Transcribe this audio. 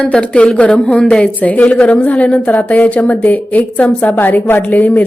नंतर तेल गरम होऊन द्यायचंय. तेल गरम झाल्यानंतर आता याच्यामध्ये 1 चमचा बारीक वाटलेली मिरची.